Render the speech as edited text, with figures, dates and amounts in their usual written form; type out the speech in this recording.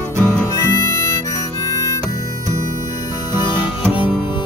(no speech)